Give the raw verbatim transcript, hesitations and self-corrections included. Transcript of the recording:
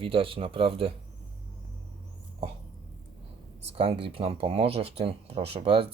Widać naprawdę. O, Scangrip nam pomoże w tym, proszę bardzo.